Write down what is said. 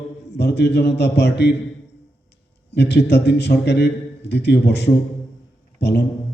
ভারতীয় জনতা পার্টির নেতৃত্বাধীন সরকারের দ্বিতীয় বর্ষ পালন।